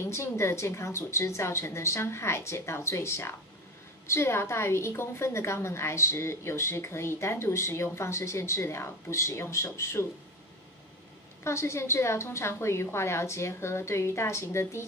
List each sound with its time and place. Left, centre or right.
0.0 s a woman's voice: left
11.4 s a woman's voice: left